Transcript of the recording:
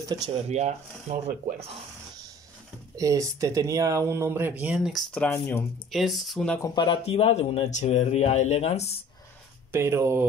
Esta Echeveria no recuerdo. Tenía un nombre bien extraño. Es una comparativa de una Echeveria elegans, pero